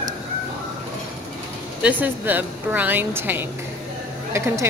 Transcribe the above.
This is the brine tank. It contains